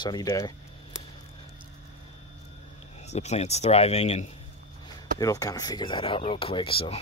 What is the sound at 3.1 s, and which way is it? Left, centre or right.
Speech, left.